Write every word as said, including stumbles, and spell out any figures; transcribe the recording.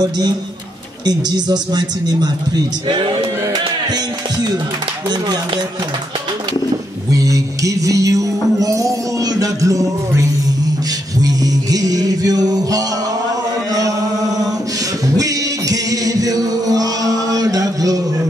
In Jesus' mighty name I prayed. Thank you, and you are welcome. We give you all the glory. We give you honor. We give you all the glory.